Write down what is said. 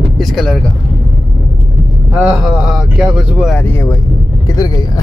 इस कलर का। हाँ हाँ हाँ, क्या खुशबू आ रही है भाई, किधर गई?